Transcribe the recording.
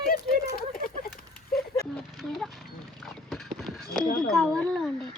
ഇത് കവറിലുണ്ട്.